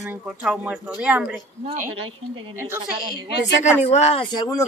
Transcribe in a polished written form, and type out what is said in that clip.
Encontrado muerto de hambre. No, pero hay gente que le Entonces, sacan igual. Le sacan igual, si alguno.